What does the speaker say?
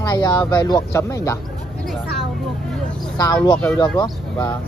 Này về luộc chấm này nhỉ? Cái này xào luộc. Xào luộc đều được đúng không? Vâng.